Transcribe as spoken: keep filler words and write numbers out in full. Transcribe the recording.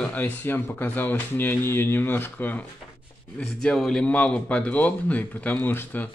I C M показалось мне, они ее немножко сделали мало подробной, потому что.